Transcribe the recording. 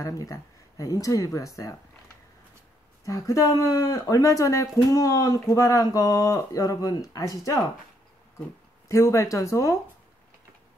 말합니다. 인천일보였어요. 자, 그 다음은 얼마 전에 공무원 고발한 거 여러분 아시죠? 그 대우발전소.